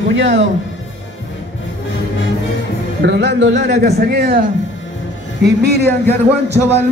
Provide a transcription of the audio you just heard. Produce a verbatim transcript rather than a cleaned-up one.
Cuñado Rolando Lara Castañeda y Miriam Carguancho Valverde.